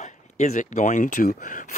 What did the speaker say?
Is it going to